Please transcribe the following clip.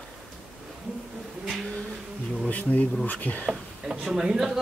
Елочные игрушки.